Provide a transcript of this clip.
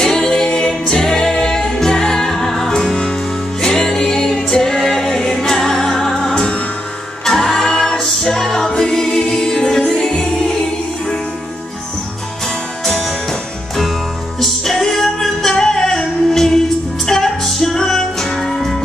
Any day now, any day now, I shall be released. They say every man needs protection.